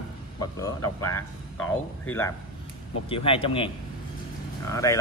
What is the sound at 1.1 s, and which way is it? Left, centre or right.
Speech, centre.